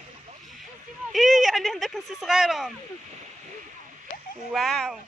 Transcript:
إيه عليه عندك نسي صغيرون. واو.